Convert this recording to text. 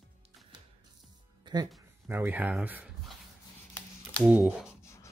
Okay, now we have, ooh.